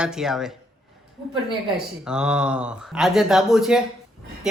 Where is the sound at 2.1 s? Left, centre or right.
Centre.